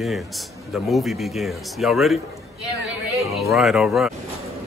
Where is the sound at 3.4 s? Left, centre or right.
Centre.